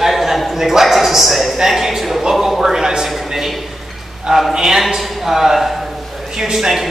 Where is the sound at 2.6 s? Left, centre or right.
Centre.